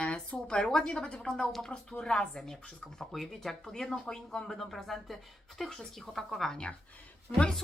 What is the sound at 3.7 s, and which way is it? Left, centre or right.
A woman's voice, centre.